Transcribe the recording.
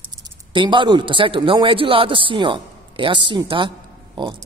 Tem barulho, tá certo? Não é de lado assim, ó. É assim, tá? Ó.